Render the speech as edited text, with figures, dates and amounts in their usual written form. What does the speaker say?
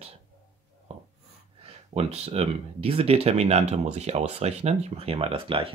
Und diese Determinante muss ich ausrechnen. Ich mache hier mal das gleiche.